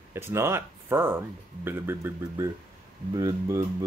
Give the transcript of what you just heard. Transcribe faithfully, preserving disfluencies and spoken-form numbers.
It's not firm.